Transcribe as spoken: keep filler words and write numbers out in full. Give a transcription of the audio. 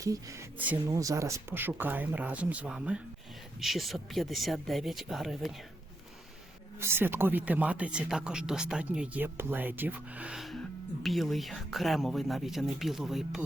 Ціну зараз пошукаємо разом з вами. шістсот п'ятдесят дев'ять гривень. В святковій тематиці також достатньо є пледів. Білий, кремовий навіть, а не біловий.